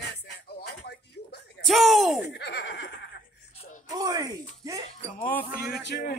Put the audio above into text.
2, 3. Get. Come on, Future.